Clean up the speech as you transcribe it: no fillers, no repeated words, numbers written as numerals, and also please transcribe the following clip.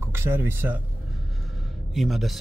Servisa ima da se.